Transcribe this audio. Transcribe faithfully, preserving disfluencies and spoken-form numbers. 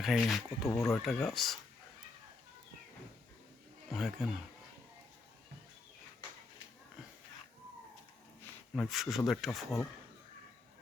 হ্যাঁ, কত বড় একটা গাছ দেখেন, অনেক সুস্বাদু একটা ফল।